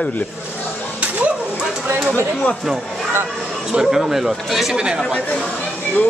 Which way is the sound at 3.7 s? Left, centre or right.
Centre.